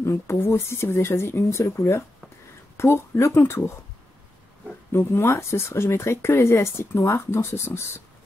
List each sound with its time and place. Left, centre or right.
0.0 s speech: left
4.9 s speech: left